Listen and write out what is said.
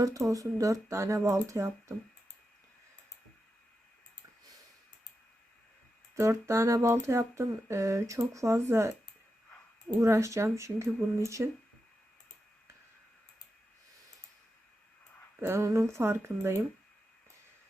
4 olsun, 4 tane balta yaptım. 4 tane balta yaptım. Çok fazla uğraşacağım çünkü bunun için. Ben onun farkındayım.